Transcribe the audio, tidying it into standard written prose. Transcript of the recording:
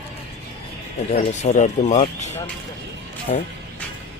এটা হলো সোহরাওয়ার্দী মাঠ। হ্যাঁ।